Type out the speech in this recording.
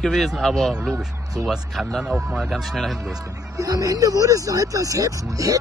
Gewesen, aber logisch, sowas kann dann auch mal ganz schnell nach hinten losgehen. Ja, am Ende wurde es noch etwas heftig.